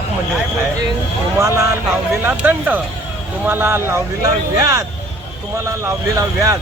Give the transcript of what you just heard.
म्हणजे काय? तुम्हाला लावलेला दंड, तुम्हाला लावलेला व्याज, तुम्हाला लावलेला व्याज.